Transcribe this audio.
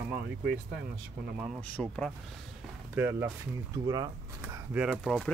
Una mano di questa e una seconda mano sopra per la finitura vera e propria.